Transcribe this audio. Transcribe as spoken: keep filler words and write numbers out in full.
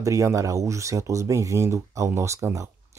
Adriano Araújo, sejam todos bem-vindos ao nosso canal.